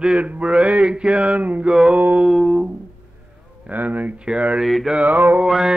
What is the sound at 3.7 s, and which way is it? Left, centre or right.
Mantra, right.